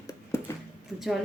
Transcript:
তো চলো।